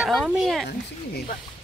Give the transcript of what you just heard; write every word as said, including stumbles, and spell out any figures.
Oh, mamaya. Ah, sige.